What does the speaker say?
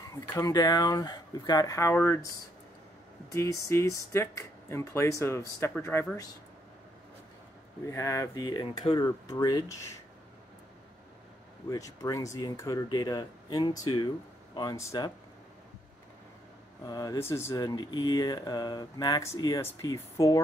We come down, we've got Howard's DC stick in place of stepper drivers. We have the encoder bridge, which brings the encoder data into OnStep. This is an Max ESP4.